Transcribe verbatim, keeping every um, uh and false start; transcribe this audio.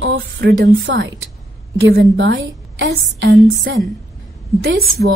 Of freedom fight given by S N Sen. This was